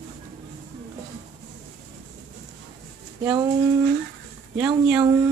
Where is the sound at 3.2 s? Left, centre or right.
Centre.